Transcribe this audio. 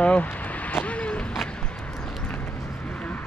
Oh.